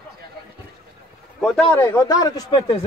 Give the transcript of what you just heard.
Κοντά ρε, κοντά ρε τους παίκτες.